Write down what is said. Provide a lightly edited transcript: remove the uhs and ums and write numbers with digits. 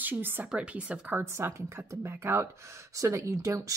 Two separate pieces of cardstock and cut them back out so that you don't